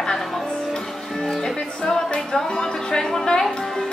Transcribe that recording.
Animals. If it's so that they don't want to train one day,